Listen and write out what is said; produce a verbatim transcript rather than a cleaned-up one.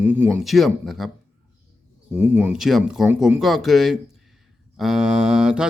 ห่วงเชื่อมนะครับ หูห่วงเชื่อมของผมก็เคย ถ้า